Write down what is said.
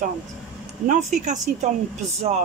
Não fica assim tão pesado.